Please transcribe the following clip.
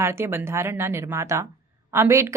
ભારતીય બંધારણના નિર્માતા આંબેડકર.